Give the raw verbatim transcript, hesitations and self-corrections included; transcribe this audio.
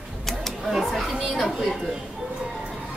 うん、先にのクイズ。